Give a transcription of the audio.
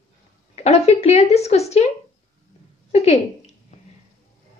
All of you clear this question? Okay.